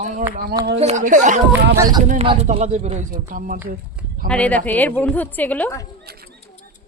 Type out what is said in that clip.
আমার ঘরে মা বাড়িতে নেই, মা তো তালা দিয়ে বেরোইছে, ঠাম্মার। আর এই দেখো, এর বন্ধু হচ্ছে এগুলো।